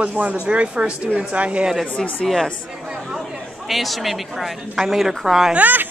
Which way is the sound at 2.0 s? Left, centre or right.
Centre.